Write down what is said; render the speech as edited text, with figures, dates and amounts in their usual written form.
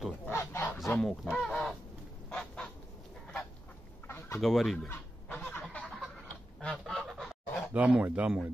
Стой. Замолкни. Поговорили. Домой, домой.